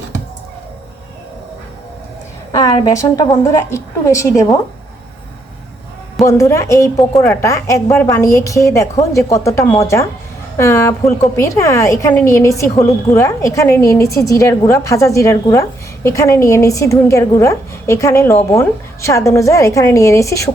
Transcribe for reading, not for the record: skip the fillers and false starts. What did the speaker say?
আর বেসনটা বন্ধুরা একটু বেশি দেব। বন্ধুরা এই পকোড়াটা একবার বানিয়ে খেয়ে দেখো যে কতটা মজা। ফুলকপির। এখানে নিয়ে নিয়েছি হলুদ গুঁড়া, এখানে নিয়ে নিয়েছি জিরার গুঁড়া, ভাজা জিরার গুঁড়া, এখানে নিয়ে নিয়েছি ধনিয়ার গুঁড়া, এখানে লবণ স্বাদ অনুযায়ী, আর এখানে নিয়ে নিয়েছি।